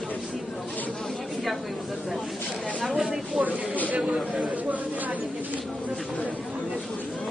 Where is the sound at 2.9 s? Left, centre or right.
Centre.